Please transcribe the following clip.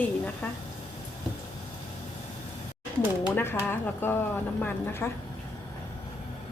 นะคะ หมูนะคะ แล้วก็น้ำมันนะคะ